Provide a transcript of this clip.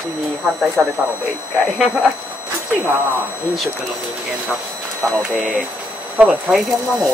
に反対されたので、一回。父が飲食の人間だったので、多分大変なの。